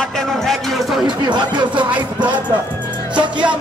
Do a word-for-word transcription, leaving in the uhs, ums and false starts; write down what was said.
Até no reggae eu sou hip hop, eu sou raiz brota. Só que a